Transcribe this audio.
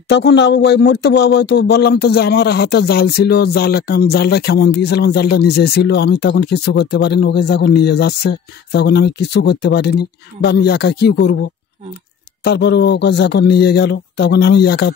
তখন ওই মরতে বাবা তো বললাম তো যে আমার হাতে জাল ছিল, জালটা কেমন দিয়েছিলাম, জালটা নিচে ছিল, আমি তখন কিছু করতে পারিনি। ওকে যখন নিয়ে যাচ্ছে তখন আমি কিছু করতে পারিনি, বা আমি একা কী করব। তারপরে ওকে যখন নিয়ে গেল তখন আমি একা।